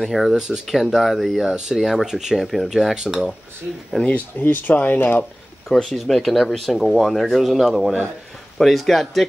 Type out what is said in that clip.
Here, this is Ken Dye, the city amateur champion of Jacksonville, and he's trying out. Of course, he's making every single one. There goes another one in, but he's got Dick.